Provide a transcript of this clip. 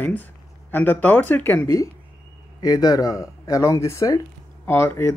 And the third side can be either along this side or either.